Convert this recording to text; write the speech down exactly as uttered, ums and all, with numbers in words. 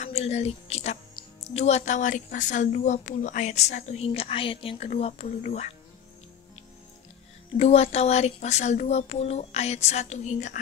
Ambil dari kitab dua Tawarikh pasal dua puluh ayat satu hingga ayat yang kedua puluh dua. dua Tawarikh pasal dua puluh ayat satu hingga